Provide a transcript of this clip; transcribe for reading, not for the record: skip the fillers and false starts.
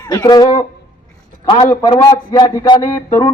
मित्र हो, काल परवाच या ठिकाणी तरुण.